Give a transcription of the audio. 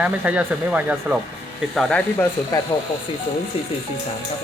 ไม่ใช้ยาซึมไม่วางยาสลบ ติดต่อได้ที่เบอร์ 0866404443 ครับ